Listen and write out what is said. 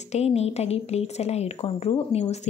ಎಷ್ಟೇ ನೀಟಾಗಿ ಪ್ಲೀಟ್ಸ್ ಎಲ್ಲ ಇಟ್ಕೊಂಡ್ರು ನೀವು.